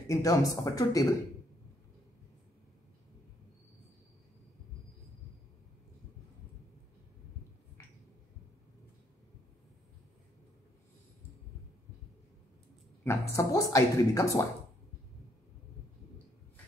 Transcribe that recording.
In terms of a truth table. Now, suppose I3 becomes 1.